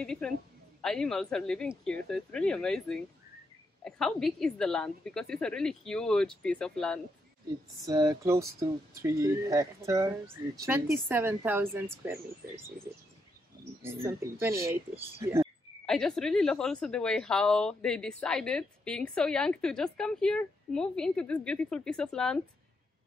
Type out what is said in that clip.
Different animals are living here, so it's really amazing. How big is the land? Because it's a really huge piece of land. It's close to 3 hectares, which 27,000 square meters, is it? Something 28-ish, yeah. I just really love also the way how they decided, being so young, to just come here, move into this beautiful piece of land.